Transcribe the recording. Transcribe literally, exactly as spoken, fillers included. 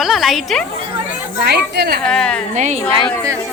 বলো লাইটে লাইটটা নেই, লাইটটা।